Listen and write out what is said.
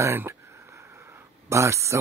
By